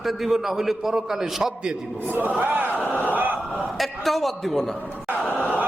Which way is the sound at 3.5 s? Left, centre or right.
Centre.